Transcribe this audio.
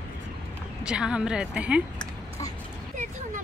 जहाँ हम रहते हैं।